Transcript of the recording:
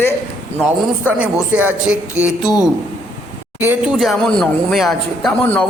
নবম স্থানে বসে আছে কেতু। কেতু যেমন নবমে আছে, তেমন নবম।